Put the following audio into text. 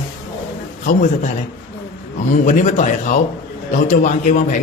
เขามวยสไตล์อะไร อ๋อวันนี้มาต่อยกับเขา เราจะวางเกมวางแผน